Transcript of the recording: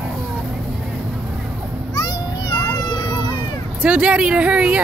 Tell Daddy to hurry up.